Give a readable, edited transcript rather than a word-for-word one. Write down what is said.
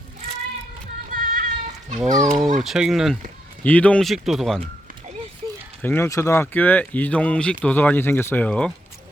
오, 책 읽는 이동식 도서관. 백령초등학교에 이동식 도서관이 생겼어요.